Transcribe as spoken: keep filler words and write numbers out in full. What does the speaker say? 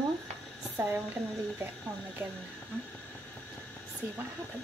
So I'm going to leave it on again now, see what happens.